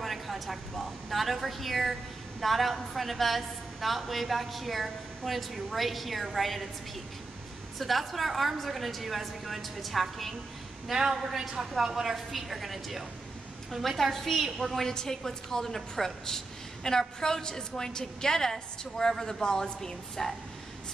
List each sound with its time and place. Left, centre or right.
0.0 s a woman's voice: centre
7.8 s a woman's voice: centre
11.1 s a woman's voice: centre
12.3 s a woman's voice: centre; by 19.9 s left
20.2 s a woman's voice: centre